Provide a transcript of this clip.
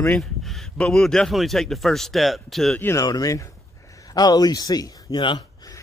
I mean? But we'll definitely take the first step to, you know what I mean? I'll at least see, you know?